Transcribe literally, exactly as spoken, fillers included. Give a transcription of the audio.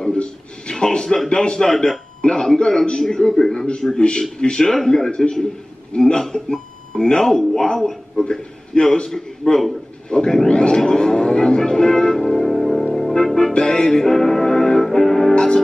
I'm just. Don't start. Don't start that. No, I'm good. I'm just regrouping. I'm just regrouping. You, you sure? You got a tissue? No. No. Why would? Okay. Yo, it's good, bro. Okay. Baby. I took.